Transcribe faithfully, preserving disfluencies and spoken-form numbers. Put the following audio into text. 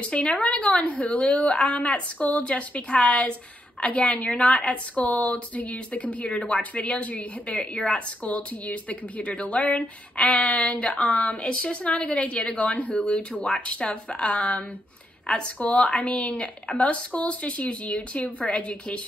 So you never wanna go on Hulu um, at school, just because, again, you're not at school to use the computer to watch videos. You're, you're at school to use the computer to learn. And um, it's just not a good idea to go on Hulu to watch stuff um, at school. I mean, most schools just use YouTube for education.